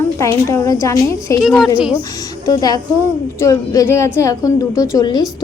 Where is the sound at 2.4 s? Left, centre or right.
Centre.